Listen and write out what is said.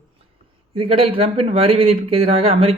இதுக்கிடையில் ட்ரம்பின் வரி விதிப்புக்கு எதிராக அமெரிக்க.